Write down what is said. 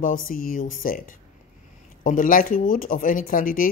CEO said. On the likelihood of any candidate